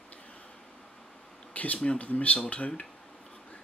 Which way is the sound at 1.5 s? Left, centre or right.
Left.